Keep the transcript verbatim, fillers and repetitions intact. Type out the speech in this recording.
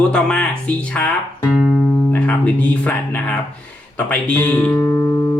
ตัวต่อมา C sharp นะครับหรือ D flat นะครับ ต่อไป D.